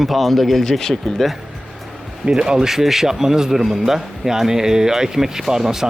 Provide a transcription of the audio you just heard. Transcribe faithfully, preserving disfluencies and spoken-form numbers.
Pound'a gelecek şekilde bir alışveriş yapmanız durumunda, yani e, ekmek, pardon.